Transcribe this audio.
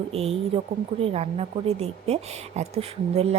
এই রকম করে রান্না করে দেখবে এত সুন্দর।